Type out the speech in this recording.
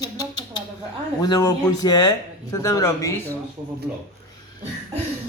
Blok czekoladowy, ale Uno łobuzie, co tam robisz? To słowo blok.